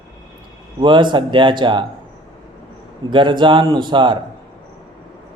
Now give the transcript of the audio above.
व सध्याच्या गरजांनुसार.